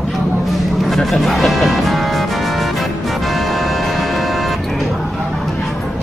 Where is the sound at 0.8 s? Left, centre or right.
Centre.